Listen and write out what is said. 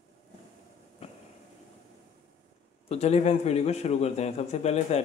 तो चलिए friends, video को शुरू करते हैं। सबसे पहले।